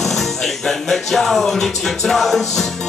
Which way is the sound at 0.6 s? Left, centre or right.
Centre.